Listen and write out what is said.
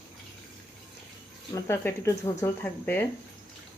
আমার তরকারিটি একটু ঝোল ঝোল থাকবে।